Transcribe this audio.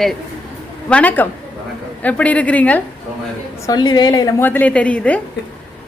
வணக்கம். எப்படி இருக்கிறீங்க? சொல்லி வேலையில முகத்திலே தெரியுது.